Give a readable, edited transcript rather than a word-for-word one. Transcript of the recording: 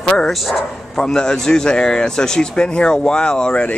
First from the Azusa area, so she's been here a while already.